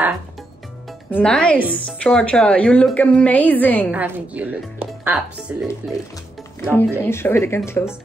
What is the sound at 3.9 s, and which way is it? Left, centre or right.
Speech, centre.